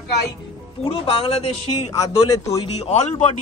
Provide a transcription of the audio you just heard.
টাকায় পুরো বাংলাদেশি আদলে তৈরি অল বডি।